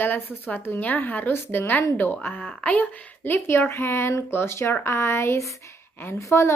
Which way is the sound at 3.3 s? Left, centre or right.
Left.